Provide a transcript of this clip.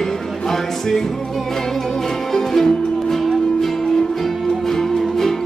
I sing.